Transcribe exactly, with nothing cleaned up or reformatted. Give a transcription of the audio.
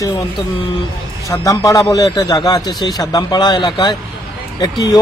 সাদ্দামপাড়া বলে একটা জায়গা আছে, সেই সাদ্দামপাড়া এলাকায় একটি।